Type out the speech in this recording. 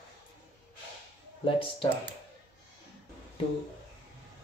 Let's start. To